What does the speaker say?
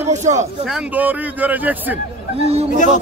Sen doğruyu göreceksin.